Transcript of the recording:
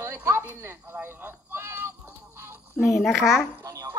นี่นะคะ